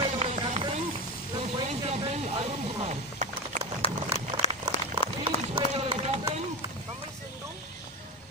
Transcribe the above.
Captain plus vice captain Arunkumar. Phoenix Pride captain Tamil Sindhu.